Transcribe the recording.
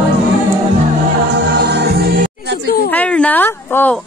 Hei rui na, oh,